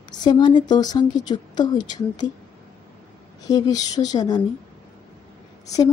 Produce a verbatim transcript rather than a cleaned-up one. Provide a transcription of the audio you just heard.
ସେମାନେ ତୋ ସଙ୍ଗେ ଯୁକ୍ତ ହୋଇଛନ୍ତି। ହେ ବିଶ୍ୱଜନନୀ! ସେମାନେ।